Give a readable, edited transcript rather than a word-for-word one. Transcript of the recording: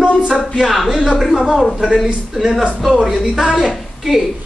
Non sappiamo, è la prima volta nella storia d'Italia che